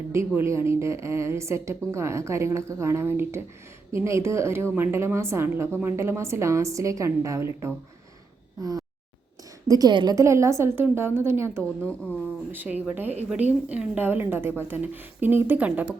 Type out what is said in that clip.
അടിപൊളിയാണ് ഇതിന്റെ ഒരു സെറ്റപ്പും കാര്യങ്ങളൊക്കെ കാണാൻ വേണ്ടിയിട്ട്. പിന്നെ ഇത് ഒരു മണ്ഡലമാസമാണല്ലോ, അപ്പോൾ മണ്ഡലമാസം ലാസ്റ്റിലേക്കാണ് ഉണ്ടാവൽ കേട്ടോ. ഇത് കേരളത്തിലെ എല്ലാ സ്ഥലത്തും ഉണ്ടാവുന്നത് തന്നെയാണെന്ന് തോന്നുന്നു. പക്ഷേ ഇവിടെയും ഉണ്ടാവലുണ്ട് അതേപോലെ തന്നെ. പിന്നെ ഇത് കണ്ടോ, അപ്പോൾ.